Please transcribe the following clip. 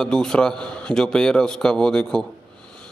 दूसरा जो पेयर है उसका वो देखो।